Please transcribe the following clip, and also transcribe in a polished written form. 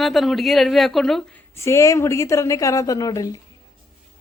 ಕಾಣತಾನ ಹುಡುಗಿ ಅರ್ವಿ ಹಾಕೊಂಡು ಸೇಮ್ ಹುಡುಗಿ ಥರನೇ ಕಾಣತಾನ ನೋಡ್ರಿ ಇಲ್ಲಿ.